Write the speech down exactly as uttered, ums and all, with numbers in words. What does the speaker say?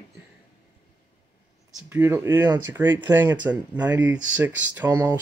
It's a beautiful, you know, it's a great thing. It's a ninety-six Tomo.